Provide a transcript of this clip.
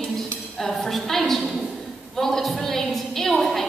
Verschijnsel, want het verleent eeuwigheid.